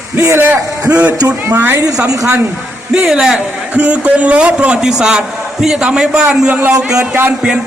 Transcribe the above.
นี่แหละคือจุดหมายที่สำคัญ นี่แหละคือกงล้อประวัติศาสตร์ ที่จะทำให้บ้านเมืองเราเกิดการเปลี่ยน